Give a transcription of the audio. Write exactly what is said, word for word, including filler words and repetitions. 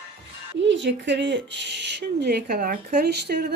İyice karışıncaya kadar karıştırdım.